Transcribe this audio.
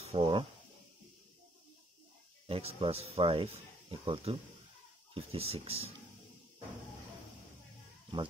4 x plus 5 equal to 56.